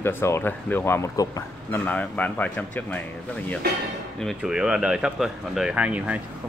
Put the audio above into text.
Cửa sổ thôi, điều hòa một cục mà. Năm nào em bán vài trăm chiếc này rất là nhiều. Nhưng mà chủ yếu là đời thấp thôi, còn đời 2000.